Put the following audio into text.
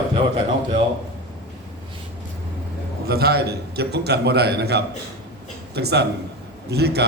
แถวไก่เฮาแถว ละท้ายนี่เก็บของกันบ่ได้นะครับ จังสั้นวิธีการ